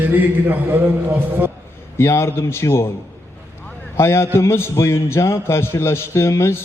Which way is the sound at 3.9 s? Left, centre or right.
Left.